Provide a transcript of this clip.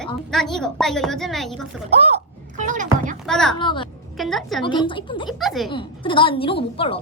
난 이거. 나 이거 요즘에 이거 쓰거든. 컬러그램 거 아니야? 맞아. 괜찮지 않니? 아, 괜찮 이쁜데? 이쁘지? 응. 근데 난 이런 거 못 발라.